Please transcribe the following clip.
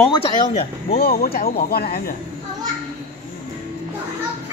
Bố có chạy không nhỉ? Bố chạy bố bỏ con lại em nhỉ? Không ạ.